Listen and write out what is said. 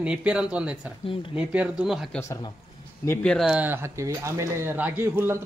Napier ಅಂತ ಒಂದೈತೆ sir, ನೇಪಿಯರ್ದು ಹಾಕ್ತೇವೆ ಸರ್ ನಾವು. ನೇಪಿಯರ್ ಹಾಕ್ತೇವಿ. ಆಮೇಲೆ ರಾಗಿ ಹುಲ್ಲು ಅಂತ.